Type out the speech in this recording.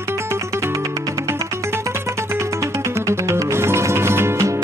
(no speech)